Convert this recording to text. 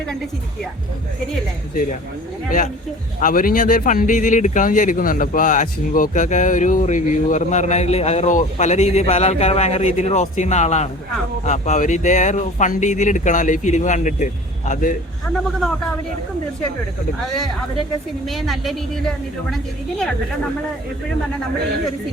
കണ്ട് ചിരിക്കുക, ശരിയല്ലേ? ശരിയാ. അവരിനി അത് ഫണ്ട് രീതിയിൽ എടുക്കണം വിചാരിക്കുന്നുണ്ട്. അപ്പൊ അശ്വിൻ ഗോക്കൊക്കെ ഒരു റിവ്യൂവർ എന്ന് പറഞ്ഞാൽ അത് പല രീതിയിൽ പല ആൾക്കാരെ ഭയങ്കര രീതിയിൽ റോസ്റ്റ് ചെയ്യുന്ന ആളാണ്. അപ്പൊ അവരിതേ ഫണ്ട് രീതിയിൽ എടുക്കണം അല്ലേ ഈ ഫിലിം കണ്ടിട്ട് അത്? അത് നമുക്ക് നോക്കാം. അവരെടുക്കും, തീർച്ചയായിട്ടും എടുക്കും. അത് അവരൊക്കെ സിനിമയെ നല്ല രീതിയിൽ നിരൂപണം ചെയ്ത് ഇതിനെയുണ്ടല്ലോ. നമ്മൾ എപ്പോഴും പറഞ്ഞാൽ നമ്മുടെ ഈ ഒരു